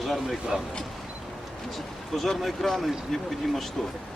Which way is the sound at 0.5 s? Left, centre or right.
Centre.